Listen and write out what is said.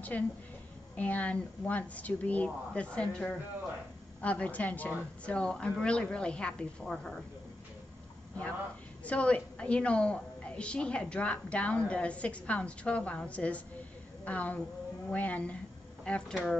And wants to be the center of attention. So I'm really, really happy for her. Yeah. So, you know, she had dropped down to 6 pounds, 12 ounces when after.